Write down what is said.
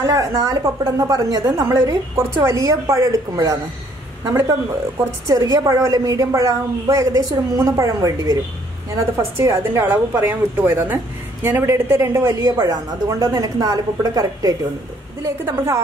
നാല് പപ്പടം എന്ന് പറഞ്ഞത് നമ്മളൊരു കുറച്ച് വലിയ പഴം എടുക്കുമ്പോഴാണ്. നമ്മളിപ്പം കുറച്ച് ചെറിയ പഴം അല്ലെ മീഡിയം പഴമാകുമ്പോൾ ഏകദേശം ഒരു 3 പഴം വേണ്ടി വരും. ഞാനത് ഫസ്റ്റ് അതിന്റെ അളവ് പറയാൻ വിട്ടുപോയതാണ്. ഞാനിവിടെ എടുത്ത 2 വലിയ പഴമാണ്, അതുകൊണ്ടാണ് എനിക്ക് 4 പപ്പടം കറക്റ്റായിട്ട് വന്നത്. ഇതിലേക്ക് നമുക്ക്